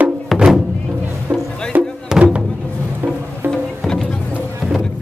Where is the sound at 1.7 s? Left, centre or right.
Right.